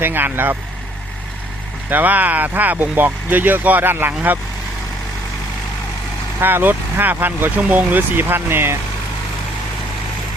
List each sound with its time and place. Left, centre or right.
0.0 s speech: right
1.9 s speech: right
6.4 s speech: right